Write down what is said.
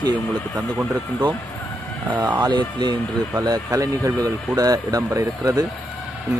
உங்களுக்கு தந்து கொண்டிருக்கின்றோம். ஆலயத்திலே இன்று பல கலை நிகழ்வுகள் கூட இடம்பெற இருக்கிறது.